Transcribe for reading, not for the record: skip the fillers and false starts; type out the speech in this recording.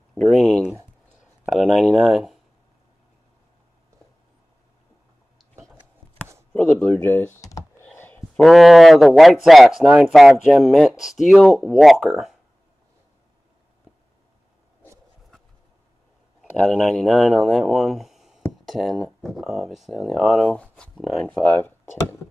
Green out of 99. For the Blue Jays. For the White Sox, 9-5 Gem Mint, Steele Walker. Out of 99 on that one. 10, obviously, on the auto. 9-5, 10.